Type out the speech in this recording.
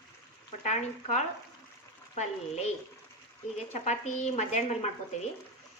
ಪಟಾಣಿ ಕಾಳು ಪಲ್ಯ. ಈಗ ಚಪಾತಿ ಮಧ್ಯಾಹ್ನ ಮೇಲೆ ಮಾಡ್ಕೋತೀವಿ.